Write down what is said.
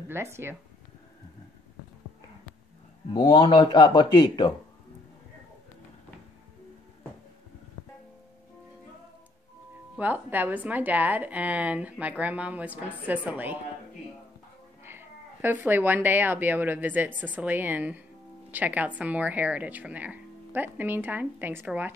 Bless you. Buono appetito. Well, that was my dad, and my grandmom was from Sicily. Hopefully one day I'll be able to visit Sicily and check out some more heritage from there. But in the meantime, thanks for watching.